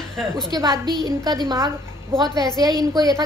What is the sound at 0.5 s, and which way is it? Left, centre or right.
A woman's voice, centre.